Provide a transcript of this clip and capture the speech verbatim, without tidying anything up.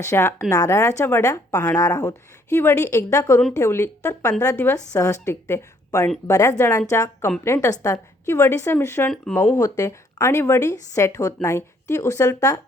अशा नारळाच्या वड्या पाहणार आहोत. ही वडी एकदा करून ठेवली तर पंधरा दिवस सहज टिकते, पण बऱ्याच जणांच्या कंप्लेंट असतात की वडीचं मिश्रण मऊ होते आणि वडी सेट होत नाही, ती उचलता.